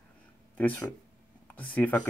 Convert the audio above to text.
This, let's see if I could.